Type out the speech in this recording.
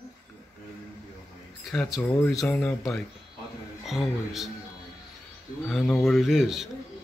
Cats are always on our bike. Always. I don't know what it is.